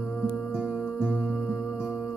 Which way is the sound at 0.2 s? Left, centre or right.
Centre.